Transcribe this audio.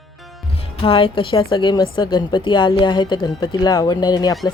हाय, कशा सगळे? मस्त. गणपती आले आहे, तर गणपतीला आवडणारे आणि आपल्या.